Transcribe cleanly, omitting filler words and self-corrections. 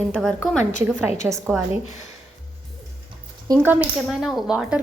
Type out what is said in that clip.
వరకు మంచిగా ఫ్రై చేసుకోవాలి. ఇంకా మీకు ఏమైనా వాటర్